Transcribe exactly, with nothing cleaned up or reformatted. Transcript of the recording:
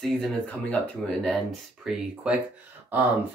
Season is coming up to an end pretty quick. Um,